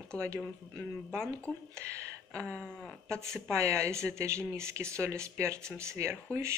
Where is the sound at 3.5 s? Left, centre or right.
Right.